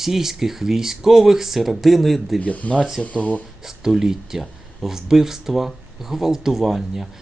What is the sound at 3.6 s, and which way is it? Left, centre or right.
Speech, centre.